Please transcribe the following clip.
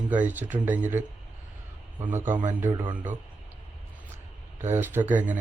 കഴിച്ചിട്ടുണ്ടെങ്കിൽ ഒന്ന് കമൻറ്റ് ഇടുന്നുണ്ടോ, ടേസ്റ്റൊക്കെ എങ്ങനെ.